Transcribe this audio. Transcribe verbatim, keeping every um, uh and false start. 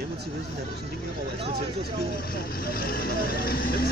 Gewesen, der hat auch so ein Ding hier, aber als Sensor.